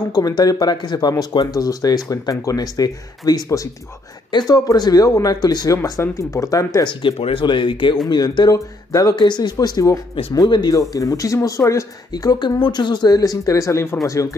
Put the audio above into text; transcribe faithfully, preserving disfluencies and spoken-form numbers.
Un comentario para que sepamos cuántos de ustedes cuentan con este dispositivo. Esto por ese video, una actualización bastante importante, así que por eso le dediqué un video entero, dado que este dispositivo es muy vendido, tiene muchísimos usuarios y creo que a muchos de ustedes les interesa la información que